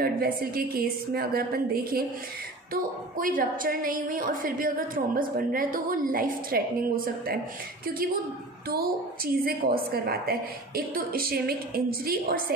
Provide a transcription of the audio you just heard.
blood vessel के case में अगर अपन देखें तो कोई रप्चर नहीं हुई और फिर भी अगर थ्रोम्बस बन रहा है तो वो लाइफ थ्रेटनिंग हो सकता है, क्योंकि वो दो चीज़ें कॉज करवाता है, एक तो इशेमिक इंजरी और